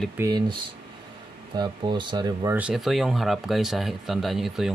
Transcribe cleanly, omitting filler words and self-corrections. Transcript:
Philippines. Tapos sa reverse, ito yung harap guys ha. Tandaan nyo, ito yung